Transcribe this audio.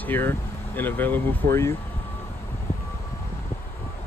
Here and available for you.